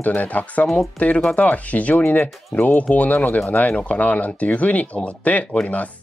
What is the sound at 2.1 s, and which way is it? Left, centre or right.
Speech, left.